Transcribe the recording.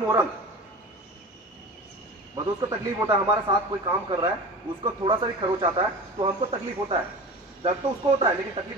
Moral. बस उसको तकलीफ होता है, हमारा साथ कोई काम कर रहा है, उसको थोड़ा सा भी खरोच आता है तो हमको तकलीफ होता है। दर्द तो उसको होता है लेकिन तकलीफ।